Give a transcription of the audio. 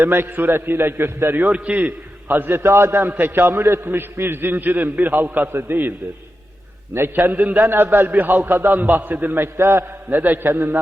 Demek suretiyle gösteriyor ki, Hazreti Adem tekamül etmiş bir zincirin bir halkası değildir. Ne kendinden evvel bir halkadan bahsedilmekte, ne de kendinden